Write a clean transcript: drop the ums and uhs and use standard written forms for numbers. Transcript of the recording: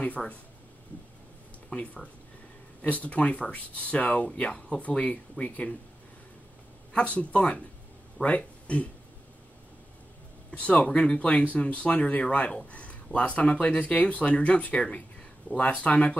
21st. 21st. It's the 21st. So, yeah, hopefully we can have some fun, right? So, we're going to be playing some Slender the Arrival. Last time I played this game, Slender jump scared me. Last time I played